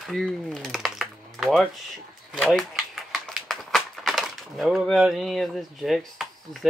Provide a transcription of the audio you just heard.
You watch, like, know about any of this Jext